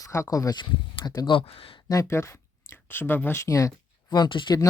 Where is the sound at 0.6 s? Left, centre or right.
Left.